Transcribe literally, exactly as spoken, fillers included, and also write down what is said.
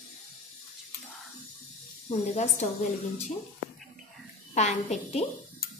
ముందుగా స్టవ్ వెలిగించి ప్యాన్ పెట్టి.